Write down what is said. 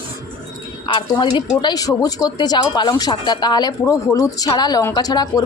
আর তোমরা যদি পুরোটাই সবুজ করতে চাও পালং শাকটা, তাহলে পুরো হলুদ ছাড়া লঙ্কা ছাড়া করবে।